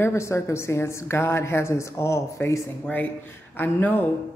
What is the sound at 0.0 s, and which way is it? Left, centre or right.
A woman's voice, left.